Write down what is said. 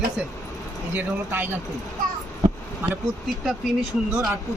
ঠিক আছে, এই যে এটা হলো টাইগার প্রিন্ট, মানে প্রত্যেকটা প্রিন্টই সুন্দর আর।